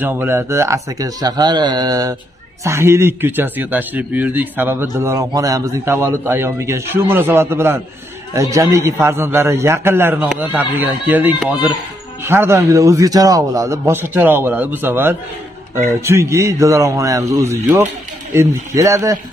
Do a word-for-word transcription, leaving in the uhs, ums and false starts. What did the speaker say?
Andijon viloyati Asaka shahar e, Saxiylik ko'chasiga tashrif buyurdik. Sababi Diloromxon ayamizning tavallud ayyomi ekan. Shu munosabati bilan e, jamiki farzandlari, yaqinlari nomidan tabrikdan keldik. Hozir har doimgidek o'zgacharoq bo'ladi, boshqacharoq bo'ladi bu safar. E, chunki Diloromxon ayamiz o'zi yo'q, endi keladi.